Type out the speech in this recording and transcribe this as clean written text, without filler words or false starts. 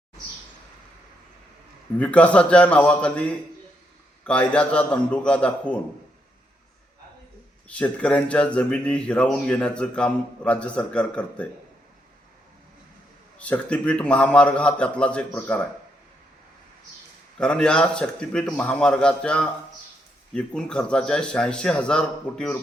विकासाच्या नावाखाली कायद्याचा दंडोका दाखवून शेतकऱ्यांच्या जमिनी हिरावून घेण्याचं काम राज्य सरकार करते. शक्तिपीठ महामार्ग हा त्यातलाच एक प्रकार आहे, कारण या शक्तिपीठ महामार्गाच्या एकूण खर्चाच्या 86,000 कोटी.